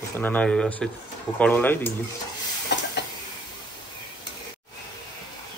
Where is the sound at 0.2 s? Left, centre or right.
Centre.